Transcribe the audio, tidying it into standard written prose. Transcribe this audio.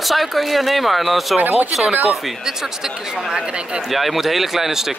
Suiker hier, neem maar. En dan zo hop, zo in de koffie. Dit soort stukjes van maken, denk ik. Ja, je moet hele kleine stukjes.